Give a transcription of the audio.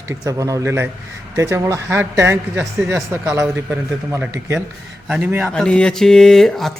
प्लास्टिकचा बनवलेला आहे, त्याच्यामुळं हा टँक जास्तीत जास्त कालावधीपर्यंत तुम्हाला टिकेल. आणि मी आणि याची आत.